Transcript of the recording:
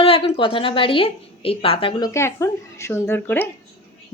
এখন কথা না বাড়িয়ে এই পাতাগুলোকে এখন সুন্দর করে।